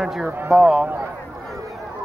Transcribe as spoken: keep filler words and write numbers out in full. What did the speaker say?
Your ball.